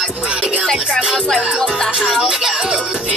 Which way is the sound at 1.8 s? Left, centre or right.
Centre.